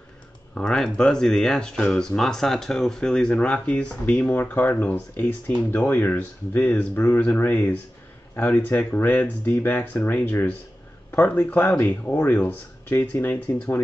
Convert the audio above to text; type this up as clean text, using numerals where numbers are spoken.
All right, Buzzy, the Astros, Masato, Phillies and Rockies, Be More Cardinals, Ace Team Doyers, Viz, Brewers and Rays, Audi Tech Reds, D-backs and Rangers, Partly Cloudy, Orioles, JT 1920.